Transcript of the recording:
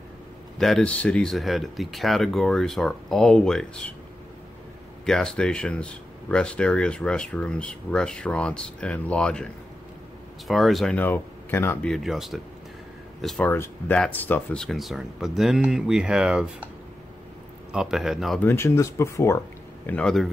That is cities ahead. The categories are always gas stations, rest areas, restrooms, restaurants, and lodging. As far as I know, cannot be adjusted as far as that stuff is concerned. But then we have up ahead. Now, I've mentioned this before in other